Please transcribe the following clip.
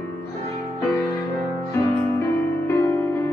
(no speech)